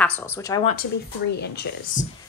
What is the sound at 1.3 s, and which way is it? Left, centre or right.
Speech, left.